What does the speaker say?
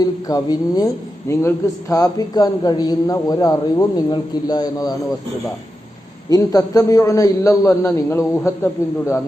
കവിഞ്ഞ് നിങ്ങൾക്ക് സ്ഥാപിക്കാൻ കഴിയുന്ന ഒരറിവും നിങ്ങൾക്കില്ല എന്നതാണ് വസ്തുത. ഇൻ തത്തബിഉന ഇല്ലല്ലന്ന, നിങ്ങൾ ഊഹത്തെ പിന്തുടരുക.